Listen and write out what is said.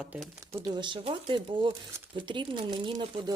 Буду вишивати, бо потрібно мені на подарунок.